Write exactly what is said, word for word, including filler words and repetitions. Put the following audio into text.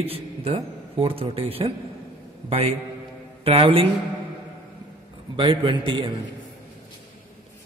The fourth rotation by traveling by twenty millimeters.